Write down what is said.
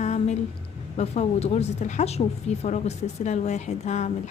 بفوت غرزة الحشو في فراغ السلسلة الواحد هعمل.